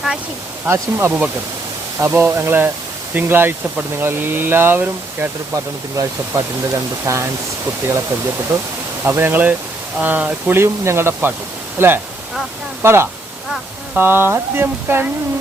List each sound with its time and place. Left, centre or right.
0.7 s speech: right
5.5 s speech: right
8.5 s speech: right; by 10.6 s centre
10.6 s speech: right